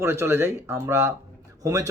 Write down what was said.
পরে চলে যাই, আমরা হোমে।